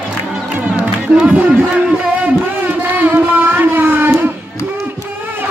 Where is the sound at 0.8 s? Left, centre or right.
Right.